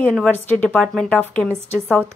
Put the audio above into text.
University Department of Chemistry, South.